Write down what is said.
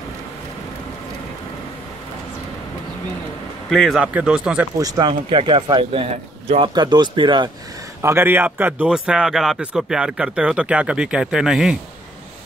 कुछ भी नहीं। प्लीज़ आपके दोस्तों से पूछता हूँ क्या क्या फ़ायदे हैं जो आपका दोस्त पी रहा है। अगर ये आपका दोस्त है, अगर आप इसको प्यार करते हो तो क्या कभी कहते नहीं?